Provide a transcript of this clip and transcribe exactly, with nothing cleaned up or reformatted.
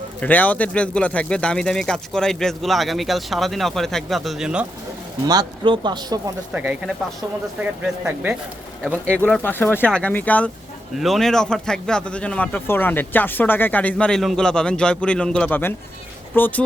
রেওয়াতের ড্রেসগুলো থাকবে, দামি দামি কাজ করা এই ড্রেসগুলো আগামীকাল সারাদিন অফারে থাকবে আপনাদের জন্য মাত্র পাঁচশো পঞ্চাশ টাকা। এখানে পাঁচশো পঞ্চাশ টাকার ড্রেস থাকবে এবং এগুলোর পাশাপাশি আগামীকাল লোনের অফার থাকবে আপনাদের জন্য মাত্র ফোর হান্ড্রেড, চারশো টাকায় কারিজমার এই লোনগুলো পাবেন, জয়পুরি লোনগুলো পাবেন। প্রচুর।